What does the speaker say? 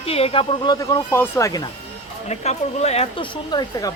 কি এই কাপড়গুলোতে কোনো ফলস লাগে না, মানে কাপড়গুলো এত সুন্দর একটা কাপড়।